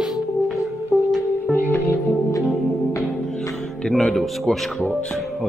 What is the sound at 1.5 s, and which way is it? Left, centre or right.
Music, left.